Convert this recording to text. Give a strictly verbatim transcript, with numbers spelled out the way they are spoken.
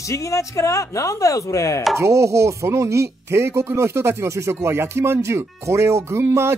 議な力？なんだよそれ。情報そのに、帝国の人たちの主食は焼きまんじゅう。これを群馬。